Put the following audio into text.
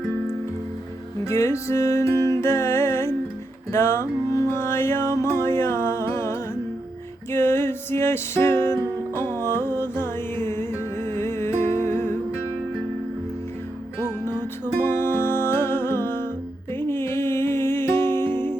Gözünden damlayamayan gözyaşın olayım. Unutma beni.